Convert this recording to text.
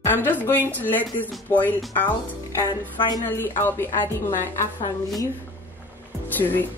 I'm just going to let this boil out, and finally I'll be adding my afang leaf to it.